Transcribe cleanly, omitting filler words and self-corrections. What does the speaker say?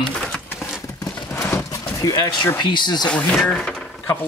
A few extra pieces that were here. A couple